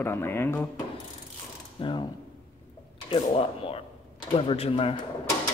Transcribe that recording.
Put on the angle. Now, get a lot more leverage in there.